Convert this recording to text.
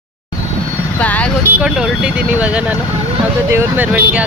Bag ಹೊತ್ಕೊಂಡು ಹೊರಟಿದ್ದೀನಿ ಇವಾಗ ನಾನು. ಅದು ದೇವ್ರ ಮೆರವಣಿಗೆ.